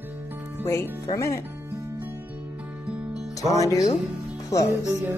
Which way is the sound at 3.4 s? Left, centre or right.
Left.